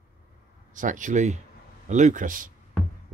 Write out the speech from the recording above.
It's actually a Lucas.